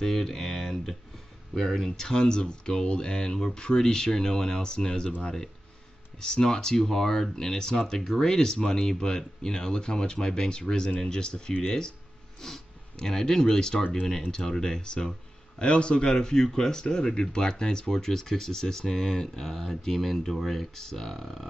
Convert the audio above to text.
And we are earning tons of gold, and we're pretty sure no one else knows about it. It's not too hard, and it's not the greatest money, but you know, look how much my bank's risen in just a few days. And I didn't really start doing it until today. So I also got a few quests done. I did Black Knight's Fortress, Cook's Assistant, Demon, Dorix,